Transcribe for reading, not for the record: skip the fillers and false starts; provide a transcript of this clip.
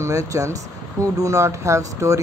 Merchants who do not have storing.